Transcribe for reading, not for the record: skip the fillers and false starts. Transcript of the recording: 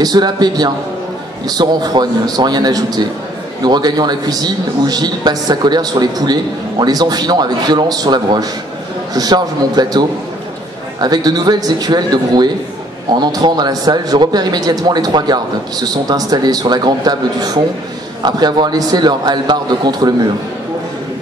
Et cela paie bien. Il se renfrogne, sans rien ajouter. Nous regagnons la cuisine où Gilles passe sa colère sur les poulets en les enfilant avec violence sur la broche. Je charge mon plateau avec de nouvelles écuelles de brouet. En entrant dans la salle, je repère immédiatement les trois gardes qui se sont installés sur la grande table du fond après avoir laissé leur hallebarde contre le mur.